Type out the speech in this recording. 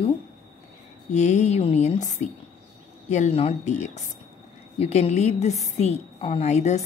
A union C L naught dx. You can leave this C on either.